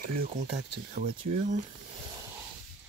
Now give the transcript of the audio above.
Le contact de la voiture.